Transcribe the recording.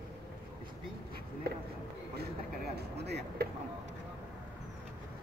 Spin, acelera, por eso estás cargando. Ponte ya, vamos.